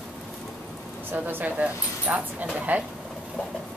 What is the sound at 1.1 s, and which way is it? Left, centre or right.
Speech, right.